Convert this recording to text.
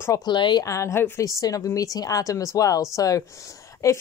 properly, and hopefully soon I'll be meeting Adam as well. So if